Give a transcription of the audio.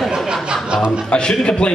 I shouldn't complain.